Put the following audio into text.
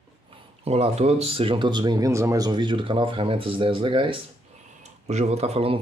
Olá a todos, sejam todos bem-vindos a mais um vídeo do canal Ferramentas Ideias Legais. Hoje eu vou estar falando um